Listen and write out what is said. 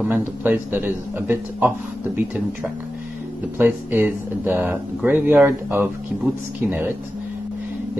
Recommend a place that is a bit off the beaten track. The place is the graveyard of Kibbutz Kinneret.